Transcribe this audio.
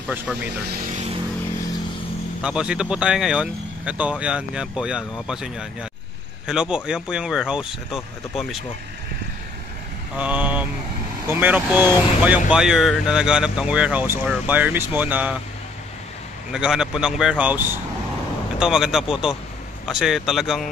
Per square meter. Tapos dito po tayo ngayon. Ito, yan po, yan. Mapapansin nyo yan. Hello po, ayan po yung warehouse. Ito po mismo. Kung meron pong kayong buyer na naghahanap ng warehouse or buyer mismo na naghahanap po ng warehouse, ito maganda po to. Kasi talagang